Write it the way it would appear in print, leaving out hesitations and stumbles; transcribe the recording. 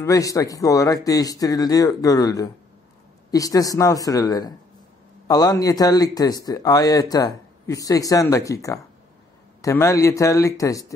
Dakika olarak değiştirildiği görüldü. İşte sınav süreleri. Alan yeterlilik testi AYT 180 dakika. Temel yeterlilik testi.